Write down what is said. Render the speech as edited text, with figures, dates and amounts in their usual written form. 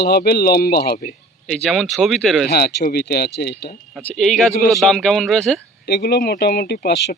হবে, লম্বা হবে। এই যেমন ছবিতে রয়েছে। হ্যাঁ, ছবিতে আছে এটা। আচ্ছা, এই গাছগুলোর দাম কেমন রয়েছে? এগুলো মোটামুটি 500।